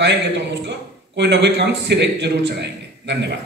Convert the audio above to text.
आएंगे तो हम उसको कोई ना कोई काम सिरे जरूर चढ़ाएंगे। धन्यवाद।